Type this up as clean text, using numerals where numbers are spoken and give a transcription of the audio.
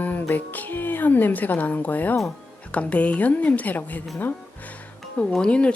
매캐한 냄새가 나는 거예요. 약간 매연 냄새라고 해야 되나? 원인을